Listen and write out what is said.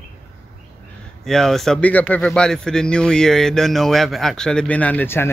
Yo, so big up everybody for the new year. You don't know, we haven't actually been on the channel.